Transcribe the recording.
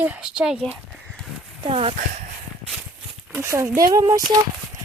Ще є. Так. Ну що ж, дивимося.